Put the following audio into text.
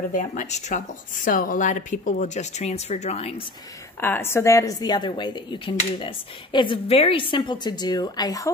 To that much trouble. So a lot of people will just transfer drawings. So that is the other way that you can do this. It's very simple to do. I hope.